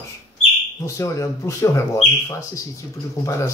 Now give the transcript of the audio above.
Você olhando para o seu relógio, faça esse tipo de comparação.